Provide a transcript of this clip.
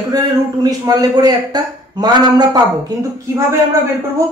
ক্যালকুলেটরে √19 মারলে পরে একটা মান আমরা পাবো, কিন্তু কিভাবে আমরা বের করব?